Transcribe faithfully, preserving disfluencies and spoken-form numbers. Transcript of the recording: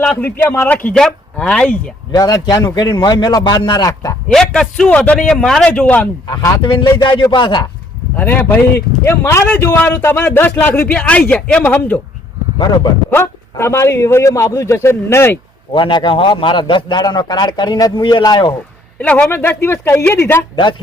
લાખ રૂપિયા મારા ખીજામ આઈ ગયા. લ્યો તાર ચાનું કરીને મોય મેલો, બહાર ના રાખતા. એ કશું વાંધો નહીં, એ મારે જોવાનું. આ હાથવીને લઈ જાજો પાછા. અરે ભાઈ, એ મારે જોવાનું. તમારે દસ લાખ રૂપિયા આવી ગયા એમ સમજો. બરોબર. હો, તમારી વેવાઈઓ આબરૂ જશે નહીં. ઓના કે હો, મારા દસ દાડાનો કરાર કરીને જ હું એ લાયો હું. એટલે હવે દસ દિવસ કહીએ દીધા. દસ.